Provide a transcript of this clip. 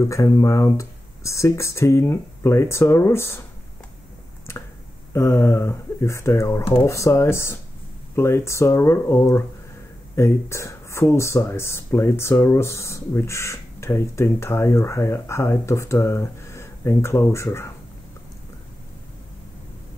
You can mount 16 blade servers if they are half-size blade server, or 8 full-size blade servers, which take the entire height of the enclosure.